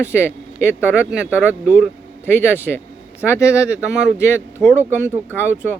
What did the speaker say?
હશે એ તરત ને તરત દૂર થઈ જશે. સાથે સાથે તમારું જે થોડુંક અમથું ખાવ છો.